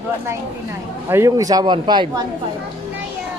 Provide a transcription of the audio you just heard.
199. Ay, yung isa 1.5. 1.5.